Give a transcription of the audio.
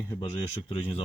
Chyba że jeszcze któryś nie